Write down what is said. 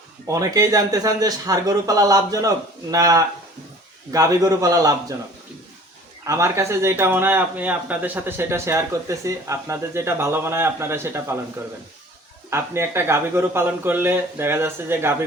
অনেকেই জানতে চান যে ষাঁড় গরু পালা লাভজনক না গাভী গরু পালা লাভজনক। আমার কাছে যেটা মনে হয় আপনি আপনাদের সাথে সেটা শেয়ার করতেছি, আপনাদের যেটা ভালো মনে হয় আপনারা সেটা পালন করবেন। আপনি একটা গাভী গরু পালন করলে দেখা যাচ্ছে যে গাভী